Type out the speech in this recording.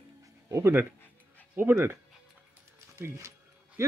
Open it. Open it. Get